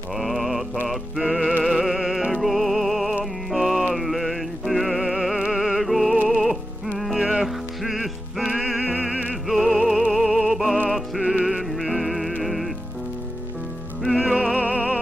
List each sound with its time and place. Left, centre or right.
0.1 s mantra: centre
0.8 s music: centre
7.2 s music: centre
7.4 s music: centre
10.1 s opera: centre
11.2 s music: centre
14.1 s music: centre
14.6 s music: right